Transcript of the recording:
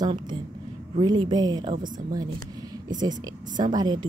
Something really bad over some money. It says somebody will do.